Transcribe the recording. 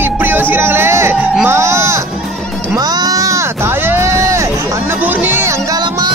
இப்படி யோசிக்கிறாங்களே. மா மா தாயே அன்னபூர்ணி அங்காளம்மா.